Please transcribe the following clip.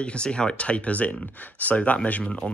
You can see how it tapers in. So that measurement on